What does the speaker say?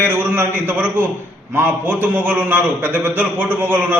ఎవరున్నారంటే ఇంతవరకు మా పోటు మొగలు ఉన్నారు, పెద్ద పెద్దలు పోటు మొగలు ఉన్నారు.